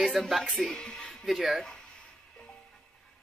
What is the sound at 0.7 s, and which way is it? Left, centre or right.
Speech, centre.